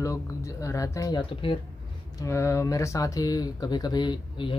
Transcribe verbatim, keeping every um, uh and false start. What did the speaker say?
लोग रहते हैं, या तो फिर आ, मेरे साथ ही कभी कभी यहीं।